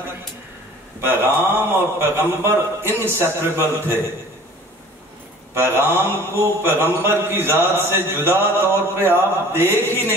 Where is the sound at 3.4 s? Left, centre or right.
Right.